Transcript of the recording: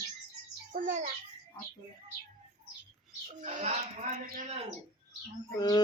कुणाला?